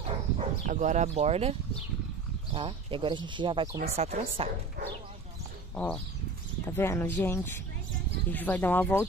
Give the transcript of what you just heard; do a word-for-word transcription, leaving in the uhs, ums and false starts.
Agora a borda, tá? E agora a gente já vai começar a trançar. Ó, tá vendo, gente? A gente vai dar uma voltinha.